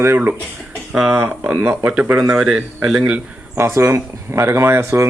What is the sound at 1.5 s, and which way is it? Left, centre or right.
A man's voice, right.